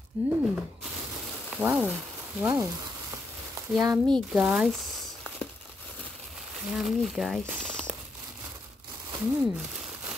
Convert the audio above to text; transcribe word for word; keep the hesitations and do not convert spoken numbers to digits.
Hmm. Wow, wow. Yummy guys. Yummy guys. Hmm.